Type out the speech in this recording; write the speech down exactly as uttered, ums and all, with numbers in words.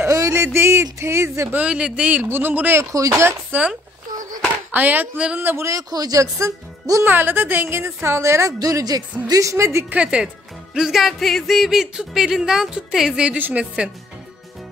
Öyle değil teyze, böyle değil. Bunu buraya koyacaksın. Ayaklarını da buraya koyacaksın. Bunlarla da dengeni sağlayarak döneceksin. Düşme, dikkat et. Rüzgar teyzeyi bir tut, belinden tut, teyzeyi düşmesin.